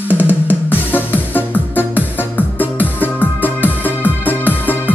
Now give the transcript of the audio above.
(no speech)